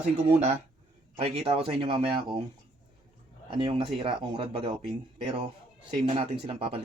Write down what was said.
Ko muna, pakikita ko sa inyo mamaya kung ano yung nasira, kung rod baga o pin. Pero same na natin silang papalitan.